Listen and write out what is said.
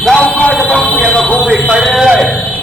เราก็จะต้องเสี่ยงกับโควิดไปเรื่อยๆ